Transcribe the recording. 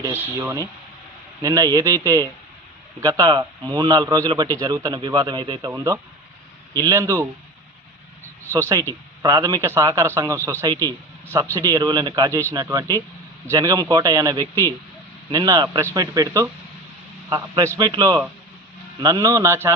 సీఈఓని నిన్న ఏదైతే గత 3-4 రోజుల బట్టి జరుగుతున్న వివాదం ఏదైతే ఉందో, ఇల్లెందు సొసైటీ ప్రాథమిక సహకార సంఘం సొసైటీ సబ్సిడీ ఎరువులను కాజేసినటువంటి జనగం కోటయ్య అనే వ్యక్తి నిన్న ప్రెస్ మీట్ పెడుతూ, ఆ ప్రెస్ మీట్లో నన్ను నా ఛానల్.